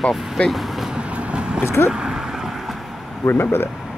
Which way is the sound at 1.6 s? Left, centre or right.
Left.